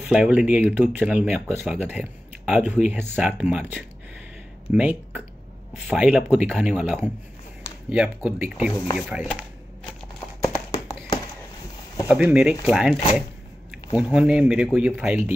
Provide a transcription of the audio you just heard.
फ्लाईवर्ल्ड India YouTube channel में आपका स्वागत है। आज हुई है 7 मार्च। मैं एक फ़ाइल आपको दिखाने वाला हूँ, ये आपको दिखती होगी ये फाइल। अभी मेरे क्लाइंट है, उन्होंने मेरे को ये फाइल दी।